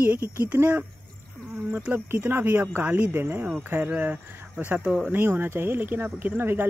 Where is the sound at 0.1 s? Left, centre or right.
Right.